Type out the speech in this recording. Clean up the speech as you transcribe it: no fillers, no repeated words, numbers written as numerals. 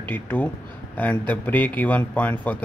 32, and the break even point for the